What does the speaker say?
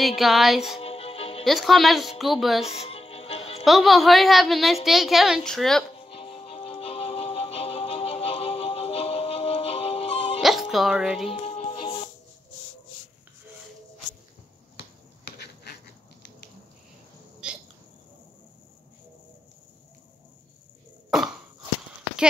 Guys, this called Magic School Bus. Pokemon, hurry, have a nice day, Kevin trip. Let's go already. Okay.